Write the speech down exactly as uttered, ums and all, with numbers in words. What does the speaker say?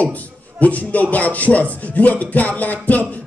What you know about trust? You ever got locked up?